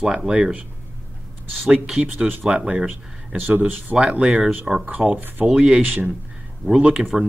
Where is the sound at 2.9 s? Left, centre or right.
Right.